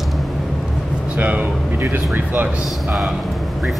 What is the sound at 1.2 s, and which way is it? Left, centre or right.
Speech, right.